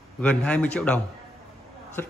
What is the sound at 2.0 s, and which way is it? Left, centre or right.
Speech, centre.